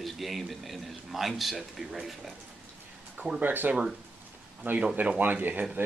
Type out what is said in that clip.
His game and his mindset to be ready for that. Quarterbacks ever, I know they don't want to get hit, but they